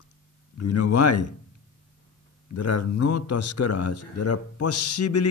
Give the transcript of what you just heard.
Do you know why? There are no taskaras. There are possibility.